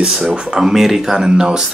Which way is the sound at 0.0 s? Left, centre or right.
Centre.